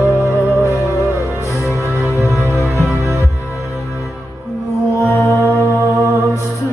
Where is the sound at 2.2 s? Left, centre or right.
Left.